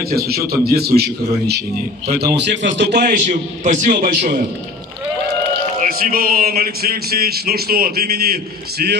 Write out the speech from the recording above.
С учетом действующих ограничений. Поэтому всех с наступающим. Спасибо большое. Спасибо вам, Алексей Алексеевич. Ну что, от имени всех.